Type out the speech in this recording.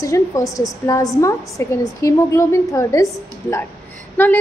First is plasma, second is hemoglobin, third is blood. Now